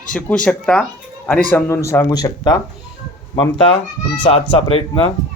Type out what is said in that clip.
शिकू शकता आणि समजून सांगू शकता. ममता, तुमचा आजचा प्रयत्न.